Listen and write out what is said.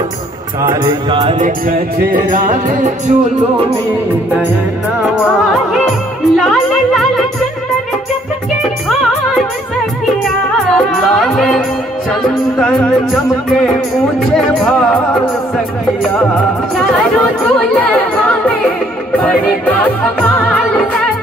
कारे कारे कजरा रे जुलुमी नयनवा। लाल लाल चंदन चमके भाल सखिया। लाल चंदन चमके ऊंचे भाल सखिया। चारों दुल्हा में बड़का कमाल।